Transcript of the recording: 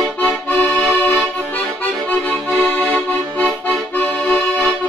(no speech)